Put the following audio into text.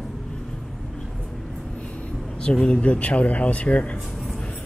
It's a really good chowder house here.